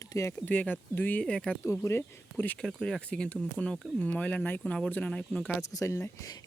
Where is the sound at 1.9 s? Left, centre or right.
Left.